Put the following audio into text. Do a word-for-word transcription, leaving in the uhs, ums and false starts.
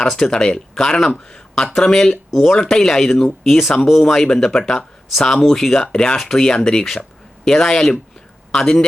Arrest തടയൽ. കാരണം അത്രമേൽ വോളട്ടൈലായിരുന്നു ഈ സംഭവവുമായി ബന്ധപ്പെട്ട സാമൂഹിക രാഷ്ട്രീയ അന്തരീക്ഷം. ഏതായാലും അതിന്റെ.